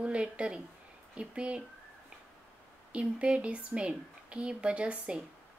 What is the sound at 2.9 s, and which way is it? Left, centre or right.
Speech, centre.